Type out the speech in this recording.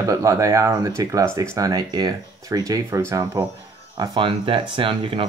But like they are on the Teclast X98 Air 3G, for example, I find that sound you can